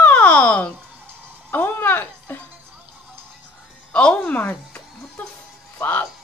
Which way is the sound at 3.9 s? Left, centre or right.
Left.